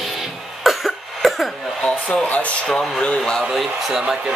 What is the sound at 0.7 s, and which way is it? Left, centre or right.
Cough, centre.